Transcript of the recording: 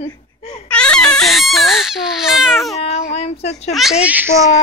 I can cross all over now. I'm such a big boy.